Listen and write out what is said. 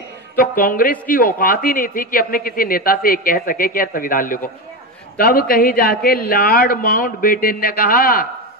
तो कांग्रेस की औकात ही नहीं थी कि अपने किसी नेता से कह सके कि यार संविधान लिखो। तब कहीं जाके लॉर्ड माउंटबेटन ने कहा।